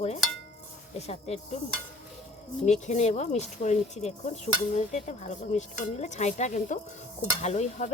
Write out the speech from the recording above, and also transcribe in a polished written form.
করে এর সাথে একটু মেখে নেব, মিক্সড করে নিচ্ছি। দেখুন শুকনোতে ভালো করে মিক্সড করে নিলে ছাইটা কিন্তু খুব ভালোই হবে।